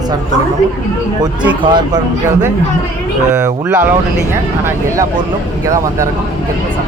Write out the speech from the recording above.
துறைமுகம் கொச்சி ஹார்பருங்கிறது உள்ள அலௌடு இல்லைங்க. ஆனால் எல்லா பொருளும் இங்கே தான் வந்து இறங்கும். இங்கேருந்து.